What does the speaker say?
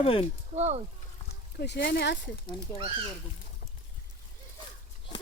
কই সেখানে আছে।